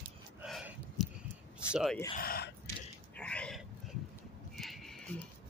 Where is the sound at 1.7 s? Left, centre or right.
Centre.